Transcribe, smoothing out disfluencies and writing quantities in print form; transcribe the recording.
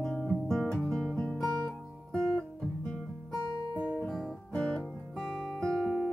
(no speech)